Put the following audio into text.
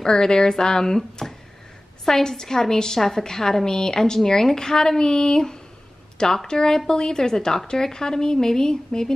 Or there's Scientist Academy, Chef Academy, Engineering Academy, Doctor, I believe. There's a Doctor Academy, maybe, maybe.